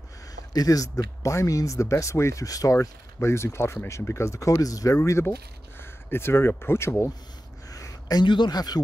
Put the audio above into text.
It is by means the best way to start by using CloudFormation because the code is very readable, it's very approachable, and you don't have to